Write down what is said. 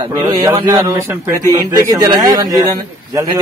మీరు ఏమన్నారు? ప్రతి ఇంటికి జలజీవన్.